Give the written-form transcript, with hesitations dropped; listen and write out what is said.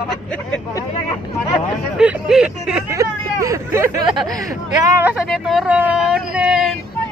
Ya, masa dia turunin.